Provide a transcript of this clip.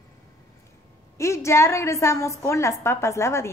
Y ya regresamos con las papas lavaditas.